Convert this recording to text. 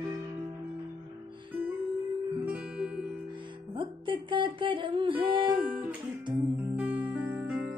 वक्त का करम है कि तुम।